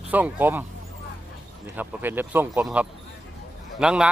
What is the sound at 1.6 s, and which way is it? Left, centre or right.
Speech, centre.